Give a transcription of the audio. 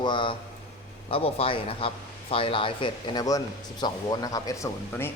ตัว ระบบไฟนะครับ ไฟ line phase enable 12 โวลต์นะครับ S0 ตัวนี้